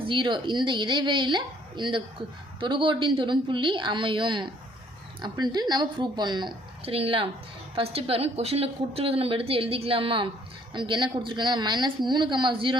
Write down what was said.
0 இந்த இடைவெளியில் இந்த தொடுகோட்டின் தொடும் புள்ளி அமையும் அப்படின்ட்டு நம்ம ப்ரூவ் பண்ணணும். சரிங்களா? ஃபஸ்ட்டு பாருங்கள், கொஷினில் கொடுத்துருக்கிறது நம்ம எடுத்து எழுதிக்கலாமா? நமக்கு என்ன கொடுத்துருக்காங்க? -3, 0.